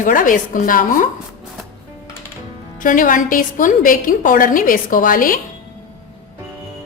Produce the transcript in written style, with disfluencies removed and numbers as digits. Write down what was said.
కూడా వేసుకుందాము. చూడండి, 1 tea spoon baking పౌడర్ని వేసుకోవాలి.